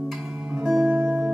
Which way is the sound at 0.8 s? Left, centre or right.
Right.